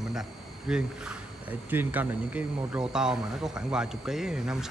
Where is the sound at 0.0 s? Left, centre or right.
Centre.